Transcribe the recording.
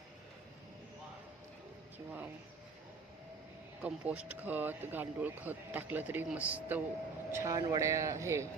किंवा कंपोस्ट खत, गांडूळ खत टाकलं तरी मस्त छान वड्या हे.